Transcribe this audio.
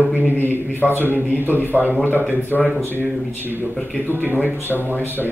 Quindi vi faccio l'invito di fare molta attenzione al consegno di domicilio, perché tutti noi possiamo essere.